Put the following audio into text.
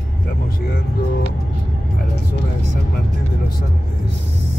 Estamos llegando a la zona de San Martín de los Andes.